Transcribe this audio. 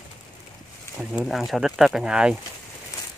Hình như nó ăn sau đít đó cả nhà ơi.